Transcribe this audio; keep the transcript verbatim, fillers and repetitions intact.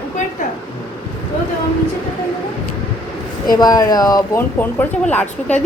উপরেরটা তো তো আমি নিচেরটা খাই। এবার বোন ফোন করেছে, এবার লাউড স্পিকার।